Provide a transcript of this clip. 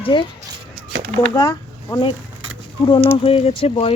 যে ডোগা অনেক পুরনো হয়ে গেছে, বয়স।